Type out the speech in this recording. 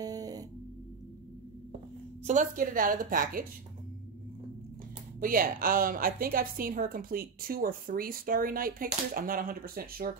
So let's get it out of the package. But yeah, I think I've seen her complete 2 or 3 Starry Night pictures. I'm not 100% sure.